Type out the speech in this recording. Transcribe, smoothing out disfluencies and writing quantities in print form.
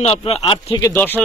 আপনার 8 থেকে 10 হাজার।